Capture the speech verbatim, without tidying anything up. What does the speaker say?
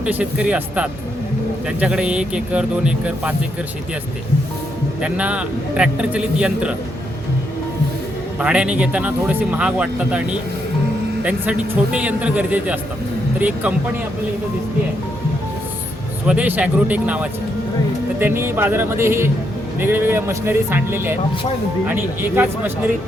शेतकरी असतात, त्यांच्याकडे एक एकर, दोन एकर, पाच एकर शेती असते. त्यांना ट्रॅक्टर चलित यंत्र भाड्याने घेताना थोडेसे महाग वाटतात आणि त्यांच्यासाठी छोटे यंत्र गरजेचे असतात. तर एक कंपनी आपल्याला इथं दिसते आहे, स्वदेश ॲग्रोटेक नावाची. तर त्यांनी बाजारामध्ये हे वेगळ्या वेगळ्या मशिनरी आणलेल्या आहेत आणि एकाच मशिनरीत.